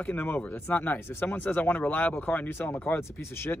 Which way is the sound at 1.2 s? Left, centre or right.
Left.